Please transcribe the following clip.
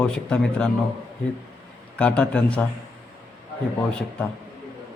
पाहू शकता मित्रांनो, हे काटा त्यांचा, हे पाहू शकता.